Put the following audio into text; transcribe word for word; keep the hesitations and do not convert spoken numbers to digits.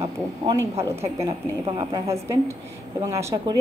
আপু, অনেক ভালো থাকবেন আপনি এবং আপনার হাজব্যান্ড, এবং আশা করি।